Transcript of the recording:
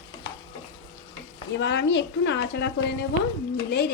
এবার আমি একটু নাড়াচাড়া করে নেব, নিলেই।